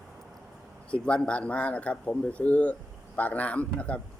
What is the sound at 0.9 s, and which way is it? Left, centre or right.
A man's voice, centre.